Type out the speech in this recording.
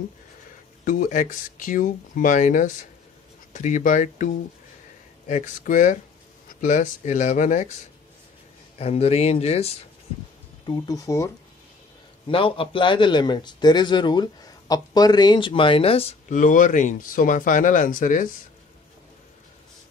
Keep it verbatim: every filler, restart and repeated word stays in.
two x cube minus three by two x square plus eleven x, and the range is two to four. Now apply the limits. There is a rule, upper range minus lower range. So my final answer is